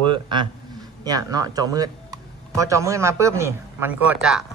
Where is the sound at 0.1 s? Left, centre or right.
Centre.